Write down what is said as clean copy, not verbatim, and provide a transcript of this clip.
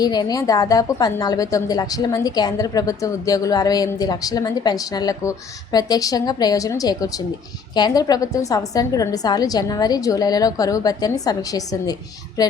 ఈ నిర్ణయం దాదాపు 49 లక్షల మంది కేంద్ర ప్రభుత్వ ఉద్యోగులు, 68 లక్షల మంది పెన్షనర్లకు ప్రత్యక్షంగా ప్రయోజనం చేకూర్చింది. కేంద్ర ప్రభుత్వం సంవత్సరానికి రెండుసార్లు జనవరి, జూలైలలో కరువు భత్యాన్ని సమీక్షిస్తుంది.